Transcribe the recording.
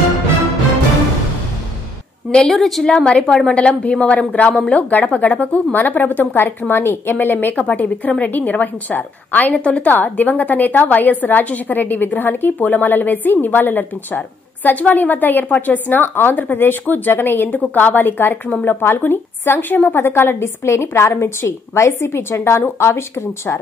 నెల్లూరు జిల్లా మర్రిపాడు మండలం భీమవరం గ్రామంలో గడప గడపకు మన ప్రభుత్వం కార్యక్రమాన్ని ఎమ్మెల్యే మేకపాటి విక్రమ్రెడ్డి నిర్వహించారు. ఆయన తొలుత దివంగత నేత వైఎస్ రాజశేఖరరెడ్డి విగ్రహానికి పూలమాలలు వేసి నివాళులర్పించారు. సచివాలయం వద్ద ఏర్పాటు చేసిన ఆంధ్రప్రదేశ్కు జగనే ఎందుకు కావాలి కార్యక్రమంలో పాల్గొని సంక్షేమ పథకాల డిస్ప్లేని ప్రారంభించి వైసీపీ జెండాను ఆవిష్కరించారు.